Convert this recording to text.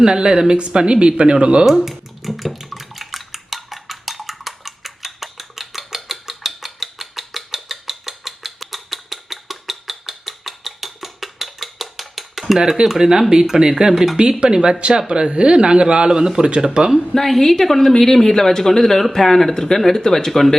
நல்லா இதை மிக்ஸ் பண்ணி பீட் பண்ணி விடுங்க. இந்த இருக்குது. இப்படி நான் பீட் பண்ணியிருக்கேன். இப்படி பீட் பண்ணி வச்ச பிறகு நாங்கள் இறாலை வந்து பொரிச்செடுப்போம். நான் ஹீட்டை கொண்டு வந்து மீடியம் ஹீட்டில் வச்சுக்கொண்டு இதில் ஒரு பேன் எடுத்துருக்கேன். எடுத்து வச்சுக்கொண்டு.